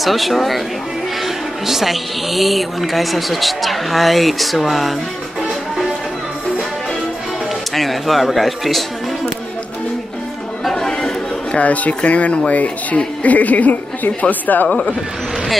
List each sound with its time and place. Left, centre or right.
0.0 s speech: centre
7.7 s speech: centre
10.7 s chatter: centre
11.5 s speech: left
14.5 s speech: left